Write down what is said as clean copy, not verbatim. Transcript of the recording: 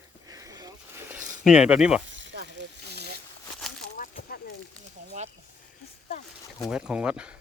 นี่ไงแบบนี้ป่ะ จ้ะ ของวัดชัดเลย ของวัด ของวัดของวัด